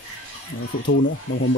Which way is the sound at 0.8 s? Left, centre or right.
Left.